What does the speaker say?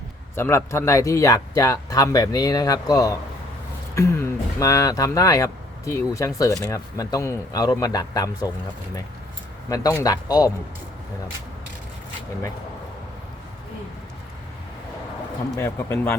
สำหรับท่านใดที่อยากจะทำแบบนี้นะครับ ก็ มาทำได้ครับที่อู่ช่างเสิร์ชนะครับ มันต้องเอารถมาดัดตามทรงครับเห็นไหม มันต้องดัดอ้อมนะครับ เห็นไหม ทำแบบก็เป็นวัน